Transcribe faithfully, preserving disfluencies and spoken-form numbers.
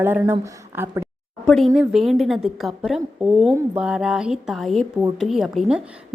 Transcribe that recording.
வளரணும் அப்படி அப்படின்னு வேண்டினதுக்கப்புறம் ஓம் வாராகி தாயே போற்றி அப்படின்னு.